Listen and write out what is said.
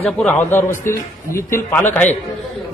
राजापूर हवालदार वस्ती येथील पालक आहे.